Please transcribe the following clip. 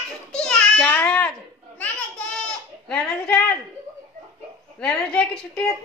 क्या है आज? वेडनेसडे। आज वेडनेसडे की छुट्टी है।